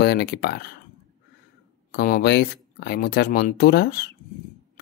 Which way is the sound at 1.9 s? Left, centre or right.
Left.